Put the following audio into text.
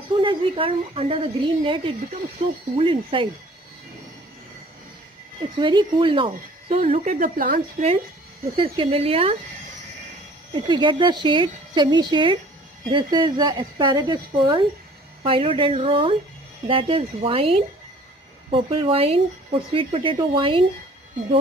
As soon as we come under the green net, it becomes so cool inside. It's very cool now. So look at the plants, friends. This is camellia. It will get the shade, semi-shade. This is asparagus fern, philodendron. That is vine, purple vine, sweet potato vine.